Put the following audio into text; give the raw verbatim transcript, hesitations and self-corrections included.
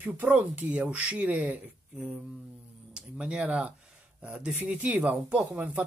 Più pronti a uscire ehm, in maniera eh, definitiva, un po' come hanno fatto.